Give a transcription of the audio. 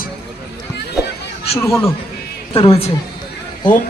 শুরু হলো রয়েছে। ওম।